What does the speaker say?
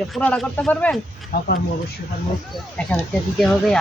পুরাটা করতে পারবেন? হ্যাঁ, পারবো, অবশ্যই পারবো। 1000 টাকা দিতে হবে।